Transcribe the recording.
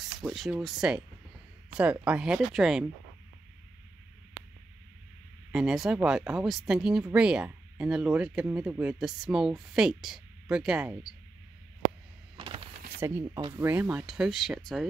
Which you will see. So I had a dream, and as I woke, I was thinking of Rhea, and the Lord had given me the word, the Small Feet Brigade. Thinking of Rhea, my two Shih Tzus.